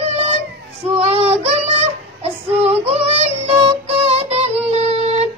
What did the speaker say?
Su agama, suguan nu Kadenan.